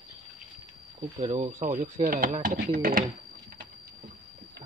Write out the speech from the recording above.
Cúp để đồ sau chiếc xe này la chất thì.